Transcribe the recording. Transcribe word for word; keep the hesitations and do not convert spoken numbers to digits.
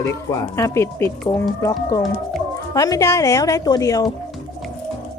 เล็กกว่า อ่ะปิดปิดกรงล็อกกรงเฮ้ยไม่ได้แล้วได้ตัวเดียว